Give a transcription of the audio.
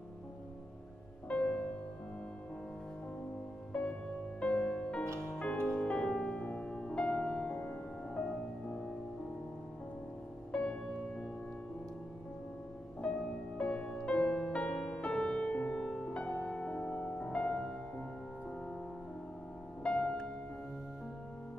(no speech)